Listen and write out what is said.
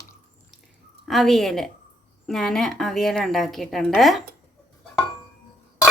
അവിയൽ, ഞാൻ അവിയൽ ഉണ്ടാക്കിയിട്ടുണ്ട്.